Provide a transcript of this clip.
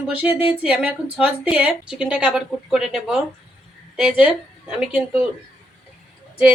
বসিয়ে দিয়েছি। আমি এখন সস দিয়ে চিকেনটাকে আবার কুক করে নেব। তো এই যে আমি কিন্তু যে